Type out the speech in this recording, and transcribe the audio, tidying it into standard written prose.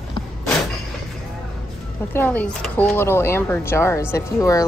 Look at all these cool little amber jars. If you were